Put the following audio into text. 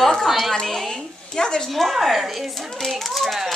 Welcome, honey. Yeah, there's more. It is a big truck.